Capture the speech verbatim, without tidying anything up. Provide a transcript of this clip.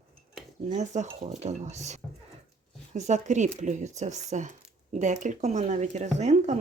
не заходилось. Закріплюю це все декількома навіть резинками.